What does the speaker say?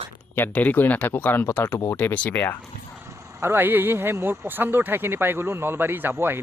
ইয়াত দেৰি কৰি নাথাকোঁ, কাৰণ বতৰটো বহুতেই বেছি বেয়া। আৰু আহি আহি সেই মোৰ পচন্দৰ ঠাইখিনি পাই গ'লোঁ। নলবাৰী যাব আহিলে।